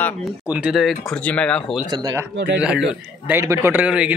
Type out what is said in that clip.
ಕುಂತಿದ್ದೇವೆ ಕುರ್ಜಿ ಮ್ಯಾಗ ಹೋಲ್ಸೇಲ್ದಾಗ. ಹಳ್ಳು ಡೈಟ್ ಬಿಟ್ಕೊಟ್ರಿ ಇವ್ರು. ಈಗಿನ.